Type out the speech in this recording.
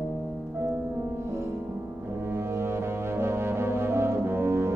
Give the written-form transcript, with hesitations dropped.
(no speech)